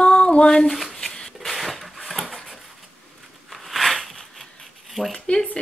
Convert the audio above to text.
One. What is